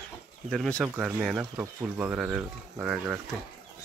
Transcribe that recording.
इधर में सब घर में है ना, पूरा फूल वगैरह लगा के रखते हैं।